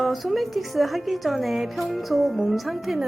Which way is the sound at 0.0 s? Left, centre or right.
Centre.